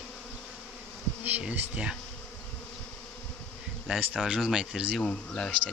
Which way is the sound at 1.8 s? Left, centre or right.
Centre.